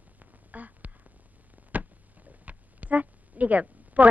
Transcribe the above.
Sir, நீங்க.